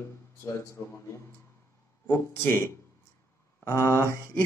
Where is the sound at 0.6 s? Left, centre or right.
Left.